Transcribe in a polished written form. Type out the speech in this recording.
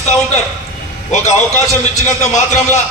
ఉంటారు. ఒక అవకాశం ఇచ్చినంత మాత్రంలా.